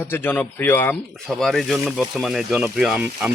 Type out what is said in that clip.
হচ্ছে জনপ্রিয় আম, সবারই জন্য বর্তমানে জনপ্রিয় আম।